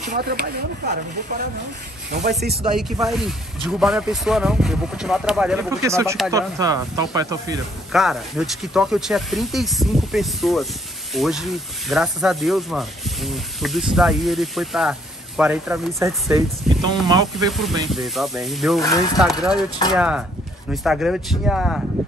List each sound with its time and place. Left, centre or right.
0.1 s speech: right
2.8 s speech: centre